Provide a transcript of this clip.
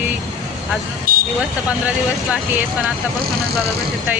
अजून दिवस तर 15 दिवस बाकी आहेत, पण आतापासूनच बघा कशी तयारी.